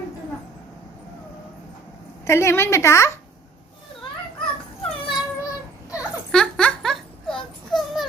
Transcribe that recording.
తల్లి ఏమైంది బేటా?